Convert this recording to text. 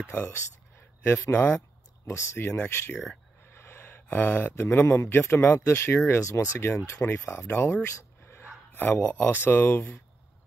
Post. If not, we'll see you next year. The minimum gift amount this year is once again $25. I will also